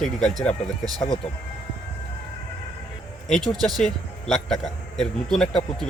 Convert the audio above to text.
এগ্রিকালচারে আপনাদেরকে স্বাগতম। এঁচোড় চাষে লাখ টাকা এর নতুন একটা প্রতিবেদন।